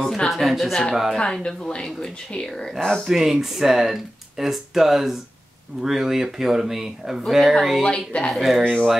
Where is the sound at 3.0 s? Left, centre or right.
Centre.